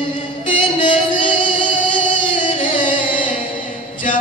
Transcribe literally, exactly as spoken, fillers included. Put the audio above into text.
पे नज़रें। जब।